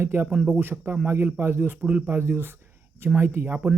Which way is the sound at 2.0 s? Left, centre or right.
Right.